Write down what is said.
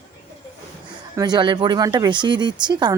আমি জলের পরিমাণটা বেশিই দিচ্ছি, কারণ।